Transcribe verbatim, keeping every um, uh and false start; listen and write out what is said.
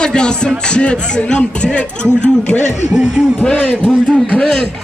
I got some chips and I'm dipped. Who you with? Who you with? Who you with?